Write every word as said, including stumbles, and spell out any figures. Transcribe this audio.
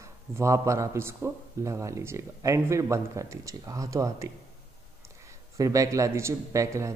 वहाँ पर आप इसको लगा लीजिएगा एंड फिर बंद कर दीजिएगा हाथों हाथ ही। फिर बैक ला दीजिए, बैक ला।